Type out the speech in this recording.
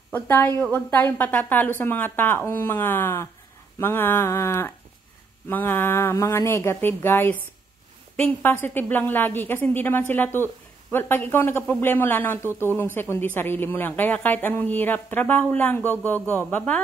Wag tayong patatalo sa mga taong mga negative, guys. Think positive lang lagi kasi hindi naman sila well, pag ikaw nagka-problema, wala naman tutulong sa'yo kundi sarili mo lang. Kaya kahit anong hirap, trabaho lang, go, go, go. Bye-bye!